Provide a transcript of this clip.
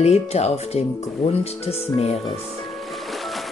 Lebte auf dem Grund des Meeres.